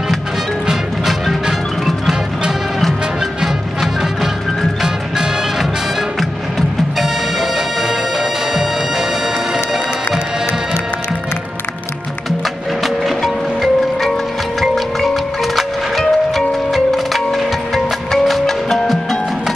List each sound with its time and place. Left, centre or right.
0.7 s music: centre
7.0 s music: centre
12.8 s music: centre
15.5 s music: centre